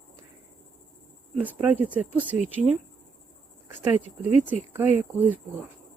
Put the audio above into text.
Насправді це посвідчення. Кстати, подивіться, яка я колись була.